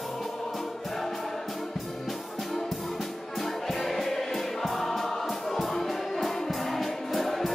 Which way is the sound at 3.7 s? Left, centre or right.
Centre.